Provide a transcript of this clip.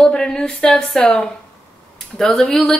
Little bit of new stuff, so those of you looking